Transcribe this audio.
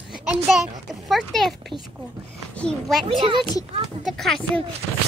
And then the first day of preschool, he went to the classroom.